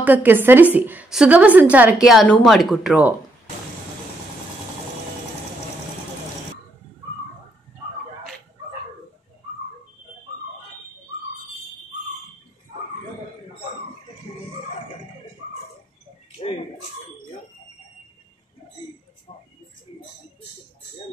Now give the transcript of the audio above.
ಪಕ್ಕಕ್ಕೆ ಸರಿಸಿ ಸುಗಮ ಸಂಚಾರಕ್ಕೆ ಅನುವು ಮಾಡಿಕೊಟ್ರು.